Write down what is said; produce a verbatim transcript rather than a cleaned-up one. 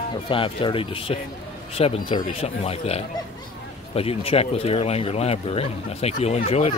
Or five thirty to six, seven thirty, something like that. But you can check with the Erlanger Library, and I think you'll enjoy it.